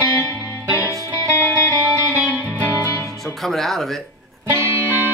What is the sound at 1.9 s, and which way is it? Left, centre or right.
Music, left.